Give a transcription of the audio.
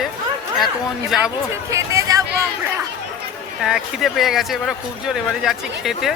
এখন যাব খেতে যাব আমরা। হ্যাঁ, খিদে পেয়ে গেছে এবারে খুব জোর, এবারে যাচ্ছি খেতে।